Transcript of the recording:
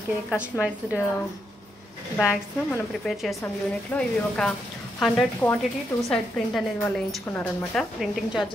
Customized bags మనం prepare చేసాం యూనిట్లో. ఇవి ఒక 100 quantity, 2 side print అనేది వాళ్ళు వేయించుకున్నారనమాట. Printing charges.